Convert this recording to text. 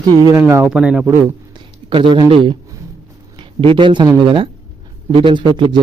ఈ విధంగా ఓపెన్ అయినప్పుడు ఇక్కడ చూడండి, డీటెయిల్స్ అని ఉంది కదా, డీటెయిల్స్ పై క్లిక్.